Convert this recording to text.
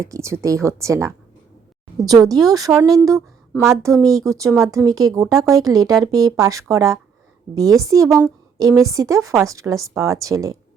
কিছুতেই হচ্ছে না। যদিও স্বর্ণেন্দু মাধ্যমিক, উচ্চ মাধ্যমিকে গোটা কয়েক লেটার পেয়ে পাশ করা, বিএসসি এবং এমএসসিতে ফার্স্ট ক্লাস পাওয়া ছেলে।